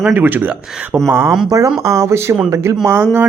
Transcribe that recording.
കുഴിച്ചിടുക. അപ്പോൾ മാമ്പഴം ആവശ്യമുണ്ടെങ്കിൽ മാങ്ങാണ്ടി.